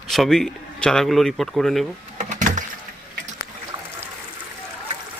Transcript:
সবই চারাগুলো রিপোর্ট করে নেব।